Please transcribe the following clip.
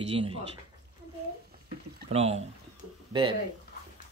Pedindo, gente. Pronto. Bebe.